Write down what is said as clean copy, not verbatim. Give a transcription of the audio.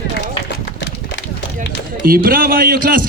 I brawa i oklaski.